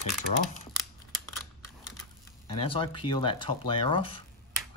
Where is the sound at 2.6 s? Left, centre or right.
Centre.